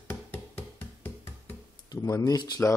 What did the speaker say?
Tu mal nicht schlafen.